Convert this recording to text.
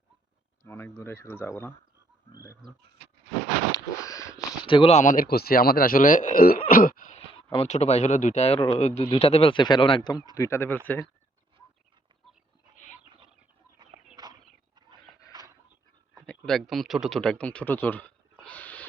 অনেক দূরে আসলে যাবো না। দেখুন যেগুলো আমাদের করছি, আমাদের আসলে আমার ছোটো ভাই আসলে দুইটাতে ফেলছে, ফেলো না একদম দুইটাতে ফেলছে। এগুলো একদম ছোটো ছোটো, একদম ছোটো ছোটো।